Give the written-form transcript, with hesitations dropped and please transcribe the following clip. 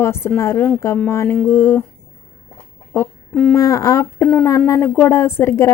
వస్తున్నారు. ఇంకా మార్నింగు మా ఆఫ్టర్నూన్ అన్నానికి కూడా సరిగ్గా.